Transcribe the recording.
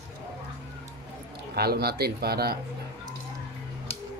Halo natin para.